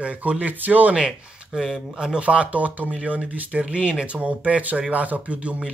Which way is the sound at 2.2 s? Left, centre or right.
Right.